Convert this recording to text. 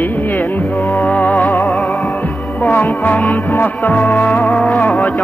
នធម៌បងខំស្មោះសរ។